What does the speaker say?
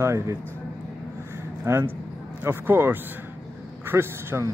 It. And of course, Christian.